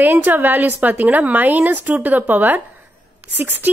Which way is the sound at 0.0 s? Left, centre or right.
Right.